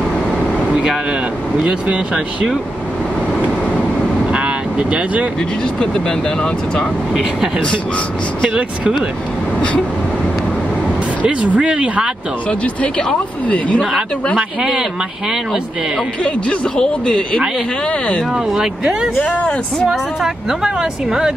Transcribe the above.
We just finished our shoot at the desert. Did you just put the bandana on to talk? Yeah, it looks cooler. It's really hot though. So just take it off of it. You don't have to rest it there. My hand was there. Okay, just hold it in your hand. No, like this? Yes. Who wants to talk? Nobody wants to see my